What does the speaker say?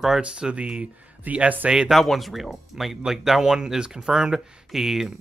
Regards to the SA, that one's real. Like that one is confirmed. He